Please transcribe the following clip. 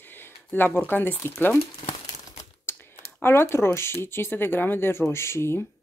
La borcan de sticlă. A luat roșii, 500 de grame de roșii.